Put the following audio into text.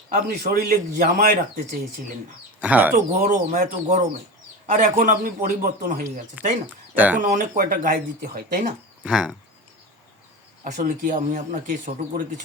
আপনি শরীরে জামায় রাখতে চেয়েছিলেন না, হ্যাঁ। এত গরম, এত গরমে। আর এখন আপনি পরিবর্তন হয়ে গেছে, তাই না? এখন অনেক কয়টা গায়ে দিতে হয়, তাই না? হ্যাঁ। আসলে কি আমি আপনাকে ছোট করে কিছু